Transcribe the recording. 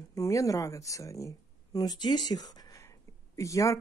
Но мне нравятся они. Но здесь их ярко.